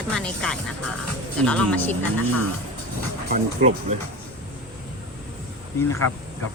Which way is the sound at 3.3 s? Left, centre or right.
Right.